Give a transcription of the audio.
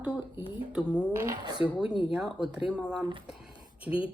І тому сьогодні я отримала квіти.